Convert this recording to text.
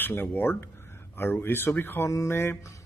Award. আৰু এই ছবিখনে।